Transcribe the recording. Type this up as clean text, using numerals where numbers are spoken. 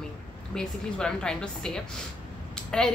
me, basically is what I'm trying to say. And I